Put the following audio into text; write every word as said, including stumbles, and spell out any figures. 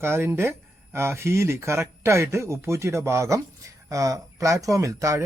കാലിന്റെ ഹീല് കറക്റ്റായിട്ട് ഉപ്പൂറ്റിയുടെ ഭാഗം പ്ലാറ്റ്ഫോമിൽ താഴെ.